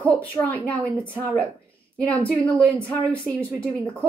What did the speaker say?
Cups right now in the tarot. You know, I'm doing the Learn Tarot series, we're doing the